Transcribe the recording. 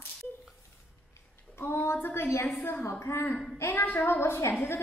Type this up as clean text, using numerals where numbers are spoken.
哦，这个颜色好看。哎，那时候我选这个。